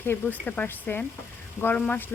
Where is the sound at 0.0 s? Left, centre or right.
Left.